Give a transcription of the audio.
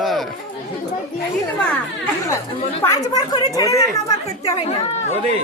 পাঁচবার করে ছেড়ে নবার করতে হয় না। বৌদি।